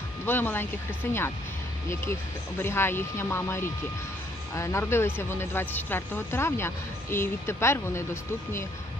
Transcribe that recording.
Двоє маленьких рисенят, яких оберігає їхня мама Рікі. Народилися вони 24 травня, і відтепер вони доступні.